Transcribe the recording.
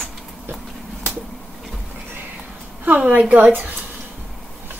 Oh my god.